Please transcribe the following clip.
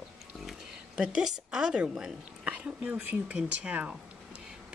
But this other one, I don't know if you can tell.